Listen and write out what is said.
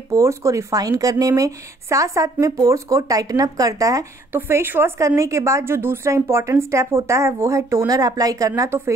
Pores को refine करने में, साथ साथ में पोर्स को टाइटन अप करता है। तो फेस वॉश करने के बाद जो दूसरा इंपॉर्टेंट स्टेप होता है वो है टोनर अप्लाई करना। तो